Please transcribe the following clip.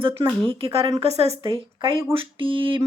नाही की कारण कसं असतंय, काही गोष्टी.